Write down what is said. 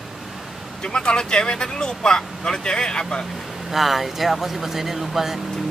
Cuma kalau cewek tadi lupa. Kalau cewek apa? Nah, cewek apa sih bahasa ini lupa ya.